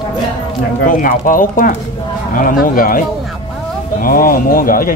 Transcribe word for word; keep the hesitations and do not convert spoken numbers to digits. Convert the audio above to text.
Cô Ngọc ở Úc á, là mua gửi. Ồ, mua gửi cho.